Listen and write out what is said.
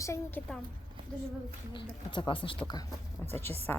Ошейники там. Дуже великий вибір. Оце класна штука. Оце часа.